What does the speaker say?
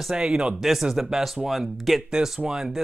Say, you know, this is the best one, get this one, this.